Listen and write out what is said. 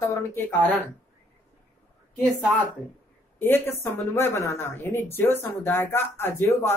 वातावरण के कारण के साथ एक समन्वय बनाना, यानी जैव समुदाय का अजैव।